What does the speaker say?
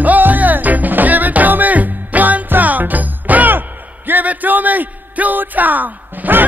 Oh yeah, give it to me one time. Give it to me two times.